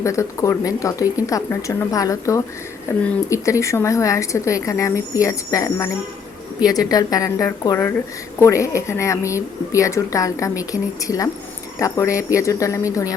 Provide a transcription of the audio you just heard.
ইবাদত করবেন ততই কিন্তু আপনার জন্য ভালো। তো ইফতারির সময় হয়ে আসছে, তো এখানে আমি পেঁয়াজের ডাল ব্লেন্ডার করে এখানে আমি পেঁয়াজের ডালটা মেখে নিচ্ছিলাম। তারপরে পেঁয়াজের ডাল আমি ধনিয়া